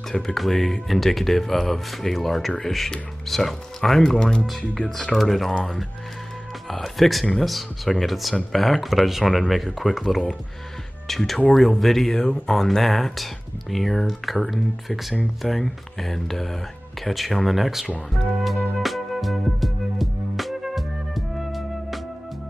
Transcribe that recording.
Typically indicative of a larger issue. So I'm going to get started on fixing this so I can get it sent back, but I just wanted to make a quick little tutorial video on that mirror curtain fixing thing, and catch you on the next one.